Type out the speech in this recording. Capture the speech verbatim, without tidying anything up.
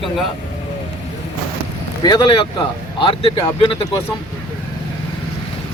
ముఖ్యంగా పేదల యొక్క ఆర్థిక అభ్యున్నతి కోసం.